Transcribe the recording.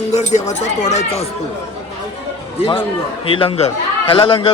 लंगर देवाचा तोडायचा असतो. ही लंगर. ही लंगर, ह्याला लंगर.